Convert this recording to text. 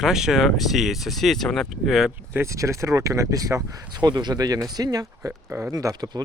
Краще сіється. Сіється вона, здається, через 3 роки вона після сходу вже дає насіння. Ну да, в теплу.